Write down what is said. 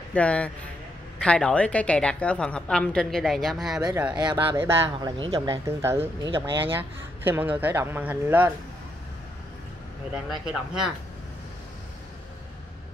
Thay đổi cái cài đặt ở phần hợp âm trên cây đàn Yamaha BR E373 hoặc là những dòng đàn tương tự, những dòng E nha. Khi mọi người khởi động màn hình lên, người đàn đang khởi động ha.